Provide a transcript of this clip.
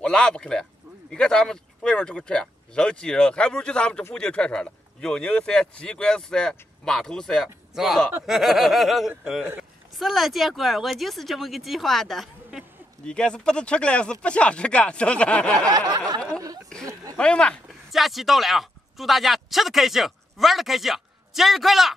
我拉不开来。你看咱们外面这个串，人挤人，还不如就咱们这附近串串了。永宁山、鸡冠山、马头山，是吧？是了，建国，我就是这么个计划的。你该是不能出来，是不想出个，是不是？朋友们，假期到了啊，祝大家吃的开心，玩的开心，节日快乐！